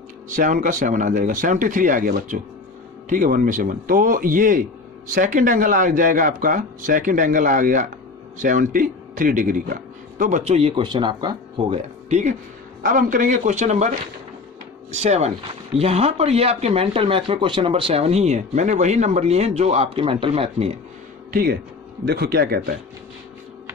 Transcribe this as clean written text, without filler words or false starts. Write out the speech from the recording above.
7 का 7 आ जाएगा, 73 आ गया बच्चों, ठीक है, 1 में से 1। तो ये सेकंड एंगल आ जाएगा आपका, सेकंड एंगल आ गया 73 डिग्री का। तो बच्चों ये क्वेश्चन आपका हो गया, ठीक है। अब हम करेंगे क्वेश्चन नंबर 7। यहाँ पर ये आपके मेंटल मैथ में क्वेश्चन नंबर 7 ही है, मैंने वही नंबर लिए हैं जो आपके मेंटल मैथ में है, ठीक है। देखो क्या कहता है।